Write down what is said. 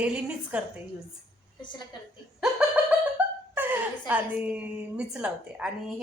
Daily मीच करते use. कशाला करते? आणि मीच लावते आणि.